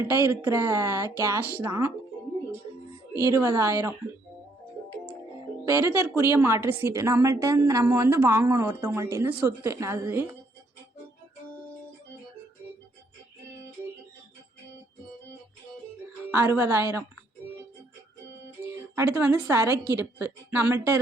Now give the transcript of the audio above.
இருக்கிற கேஷ் தான் 20,000. பெறுதற்குரிய மாற்று சீட்டு நம்மள்ட்ட நம்ம வந்து வாங்கணும் ஒருத்தவங்கள்ட்டேருந்து சொத்து, அது 60,000. அடுத்து வந்து சரக்கிருப்பு, நம்மள்ட்ட.